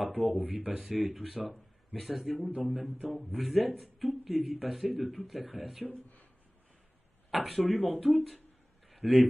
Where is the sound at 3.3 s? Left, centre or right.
Centre.